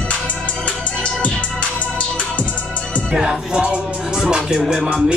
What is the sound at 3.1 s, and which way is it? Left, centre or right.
Music, centre.